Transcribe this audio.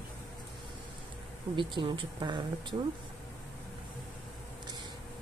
O biquinho de pato.